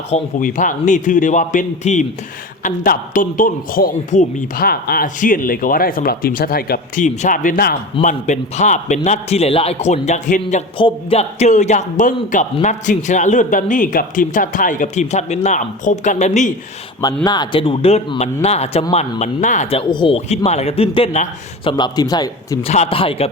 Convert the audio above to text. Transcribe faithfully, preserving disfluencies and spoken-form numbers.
ของภูมิภาคนี่ถือได้ว่าเป็นทีม อันดับต้นๆของภูมิภาคอาเซียนเลยก็ว่าได้สำหรับทีมชาติไทยกับทีมชาติเวียดนาม มันเป็นภาพเป็นนัดที่หลายๆ คนอยากเห็นอยากพบอยากเจออยากเบิ้งกับนัดชิงชนะเลิศแบบนี้กับทีมชาติไทยกับทีมชาติเวียดนาม พบกันแบบนี้ มันน่าจะดูเดือดมันน่าจะมันมันน่าจะโอ้โห คิดมาอะไรก็ตื่นเต้นนะสำหรับทีมชาติทีมชาติไทยกับ